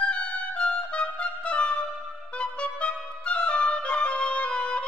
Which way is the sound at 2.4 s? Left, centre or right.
Left.